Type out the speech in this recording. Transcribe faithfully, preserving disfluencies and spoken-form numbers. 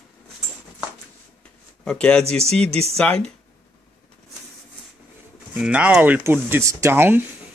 Okay, as you see this side. Now I will put this down.